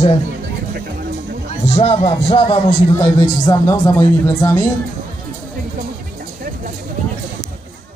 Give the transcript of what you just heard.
Wrzawa, wrzawa musi tutaj być za mną, za moimi plecami.